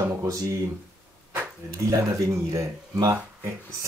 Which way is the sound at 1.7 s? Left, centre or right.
Right.